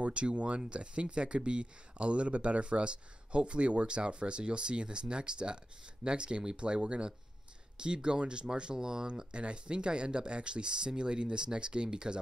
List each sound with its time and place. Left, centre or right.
0.0 s speech: right
9.3 s speech: right